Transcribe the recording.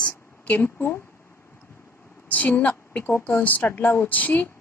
కెంపు, చిన్న పికాక్ స్టడ్లా వచ్చి.